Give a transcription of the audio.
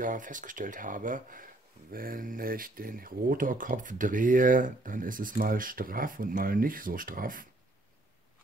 Festgestellt habe, wenn ich den Rotorkopf drehe, dann ist es mal straff und mal nicht so straff.